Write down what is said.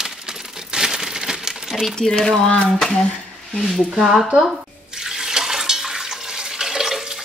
Ritirerò anche il bucato.